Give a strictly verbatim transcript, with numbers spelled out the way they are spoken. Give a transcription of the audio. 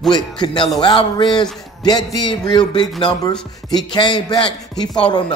with Canelo Alvarez. That did real big numbers. He came back. He fought on the